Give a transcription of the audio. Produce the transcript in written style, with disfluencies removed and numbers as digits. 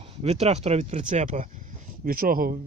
Від трактора, від прицепа, від чого.